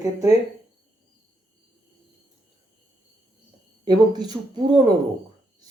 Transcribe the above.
ক্ষেত্রে এবং কিছু পুরনো রোগ।